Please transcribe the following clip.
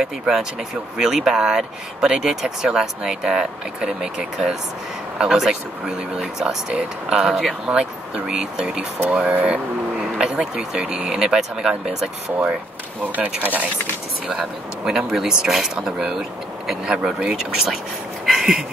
Birthday brunch and I feel really bad, but I did text her last night that I couldn't make it because I was like really, really exhausted. I'm like 3:34. I think like 3:30, and then by the time I got in bed it was like 4. Well, we're gonna try to ice skate to see what happens. When I'm really stressed on the road and have road rage, I'm just like.